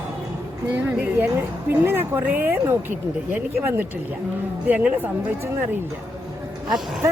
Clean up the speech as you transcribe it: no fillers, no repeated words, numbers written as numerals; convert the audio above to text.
ഇത് പിന്നെ ഞാൻ കുറേ നോക്കിയിട്ടുണ്ട്, എനിക്ക് വന്നിട്ടില്ല. ഇത് എങ്ങനെ സംഭവിച്ചെന്ന് അറിയില്ല. അത്ര.